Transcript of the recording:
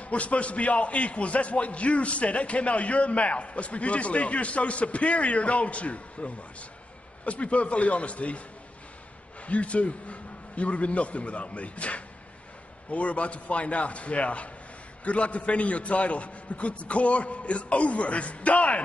We're supposed to be all equals. That's what you said. That came out of your mouth. Let's be You just think you're so superior, don't you? Real nice. Let's be perfectly honest, Heath. You two, you would have been nothing without me. Well, we're about to find out. Yeah. Good luck defending your title, because the core is over. It's done!